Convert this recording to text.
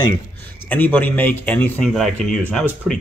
Does anybody make anything that I can use? And I was pretty